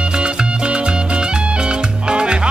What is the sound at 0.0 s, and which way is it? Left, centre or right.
Music, right.